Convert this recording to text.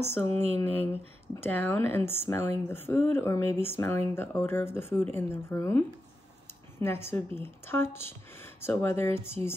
So leaning down and smelling the food, or maybe smelling the odor of the food in the room. Next would be touch. So whether it's using